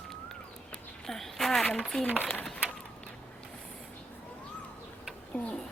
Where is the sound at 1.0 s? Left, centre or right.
Centre.